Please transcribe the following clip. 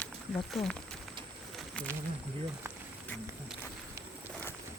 Bato. Hindi yan.